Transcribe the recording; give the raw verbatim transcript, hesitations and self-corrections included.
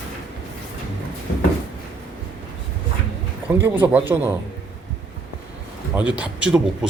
관계부사 맞잖아. 아니, 답지도 못.